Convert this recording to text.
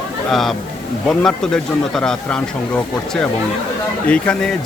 বন্যার্তদের জন্য তারা ত্রাণ সংগ্রহ করছে এবং এইখানে।